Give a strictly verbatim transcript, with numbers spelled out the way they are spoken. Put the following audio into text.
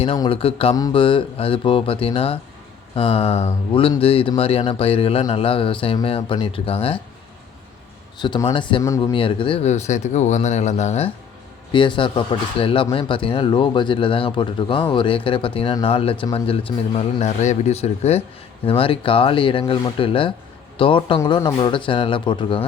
உங்களுக்கு கம்பு, அது போக பார்த்திங்கன்னா உளுந்து, இது மாதிரியான பயிர்களை நல்லா விவசாயமே பண்ணிகிட்ருக்காங்க. சுத்தமான செம்மண் பூமியாக இருக்குது. விவசாயத்துக்கு உகந்த நிலம் தாங்க. பிஎஸ்ஆர் ப்ராப்பர்ட்டிஸில் எல்லாமே பார்த்திங்கன்னா லோ பட்ஜெட்டில் தாங்க போட்டுட்ருக்கோம். ஒரு ஏக்கரே பார்த்திங்கன்னா நாலு லட்சம், அஞ்சு லட்சம் இது மாதிரிலாம் நிறைய வீடியோஸ் இருக்குது. இந்த மாதிரி காலி இடங்கள் மட்டும் இல்லை, தோட்டங்களும் நம்மளோட சேனலில் போட்டிருக்காங்க.